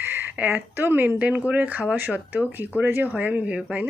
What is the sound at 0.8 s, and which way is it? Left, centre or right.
Speech, right.